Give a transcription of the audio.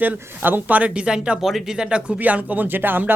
এবং পাড়ের ডিজাইনটা, বডির ডিজাইনটা খুবই আনকমন, যেটা আমরা।